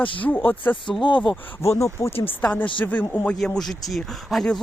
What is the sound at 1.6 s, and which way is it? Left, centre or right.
Speech, left.